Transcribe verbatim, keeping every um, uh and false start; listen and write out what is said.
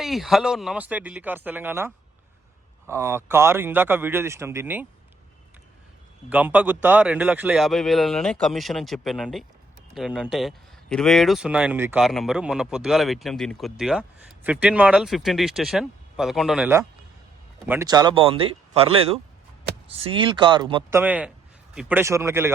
Hello నమస్తే Delhi cars Telangana. ఆ, car ఇందాక వీడియో తీసినాం దీన్ని. గంపగుత్త రెండు లక్షల యాభై వేలలోనే కమిషన్ అని చెప్పానండి. ఏంటంటే ఇరవై ఏడు సున్నా ఎనిమిది కార్ నెంబరు. మొన్న పొద్దుగాల పెట్టినాం దీన్ని కొద్దిగా. Fifteen model, fifteen registration, పదకొండో నెల. బండి చాలా బాగుంది, పర్లేదు. సీల్ కారు మొత్తమే ఇప్పుడే షోరూమ్లోకి వెళ్ళి.